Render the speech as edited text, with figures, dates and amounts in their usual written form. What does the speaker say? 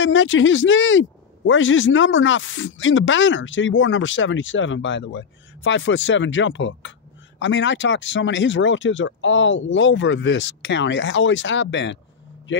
Mention his name. Where's his number not in the banners? He wore number 77, by the way. 5'7" jump hook. I mean, I talked to so many. His relatives are all over this county. I always have been. J.